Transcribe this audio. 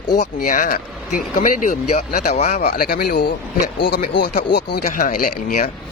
อ้วกเงี้ยจริงก็ไม่ได้ดื่มเยอะนะแต่ว่าแบบอะไรก็ไม่รู้อ้วกก็ไม่อ้วกถ้าอ้วกก็คงจะหายแหละอย่างเงี้ย